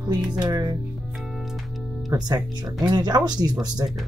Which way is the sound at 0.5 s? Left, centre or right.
Right.